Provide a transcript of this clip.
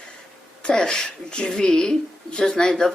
Też drzwi, gdzie znajdowały